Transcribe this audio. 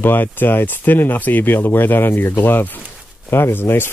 But it's thin enough that you'd be able to wear that under your glove. That is a nice